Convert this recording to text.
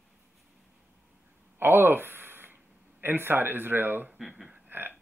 All of inside Israel.